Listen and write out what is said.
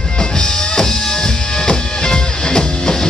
(no speech)